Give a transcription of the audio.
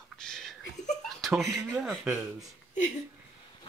Don't do that, Fizz.